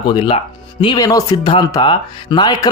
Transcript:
ಆಗೋದಿಲ್ಲ. ನೀವೇನೋ ಸಿದ್ಧಾಂತ, ನಾಯಕರ.